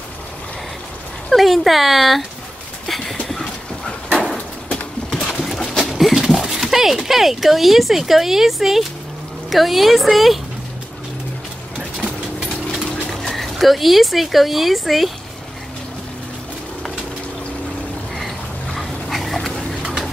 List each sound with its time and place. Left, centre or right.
1.3 s speech: centre
2.9 s a sound: centre
3.3 s clip-clop: centre
4.1 s bird: centre
5.4 s a sound: centre
5.9 s speech: centre
13.1 s speech: centre
18.8 s dog: centre
19.8 s pigeon: centre